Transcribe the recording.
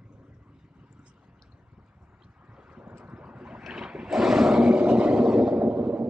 (no speech)